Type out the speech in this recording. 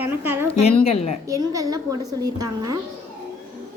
கணக்காக எண்களில். எண்களில் போட சொல்லியிருக்காங்க.